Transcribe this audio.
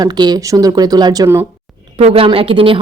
সুন্দর করে তোলার জন্য। প্রোগ্রাম একই দিনে।